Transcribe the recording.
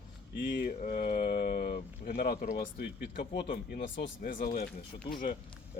І генератор у вас стоїть під капотом, і насос незалежний, що дуже.